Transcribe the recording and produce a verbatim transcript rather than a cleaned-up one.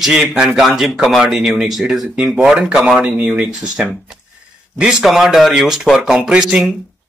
Gzip and gunzip command in Unix. It is important command in Unix system. These commands are used for compressing.